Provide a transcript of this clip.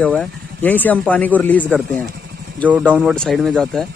हुआ है, यहीं से हम पानी को रिलीज करते हैं जो डाउनवर्ड साइड में जाता है।